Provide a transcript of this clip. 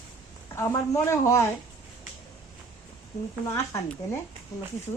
আমার মনে হয় তুমি কোনো আসামি, তাই না? কোনো কিছু।